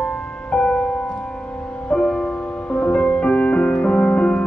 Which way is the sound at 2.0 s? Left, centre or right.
Left.